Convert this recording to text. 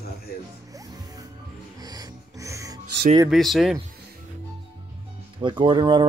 See and be seen. Let Gordon run around.